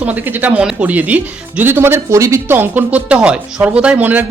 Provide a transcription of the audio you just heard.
তোমাদেরকে যেটা মনে করিয়ে দিই, যদি তোমাদের পরিবৃত্ত অঙ্কন করতে হয় সর্বদাই মনে রাখবে।